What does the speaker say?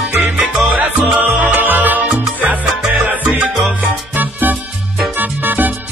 Y mi corazón se hace pedacitos.